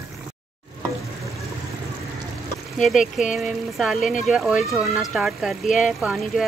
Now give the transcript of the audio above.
ये देखें मसाले ने जो है ऑयल छोड़ना स्टार्ट कर दिया है, पानी जो है।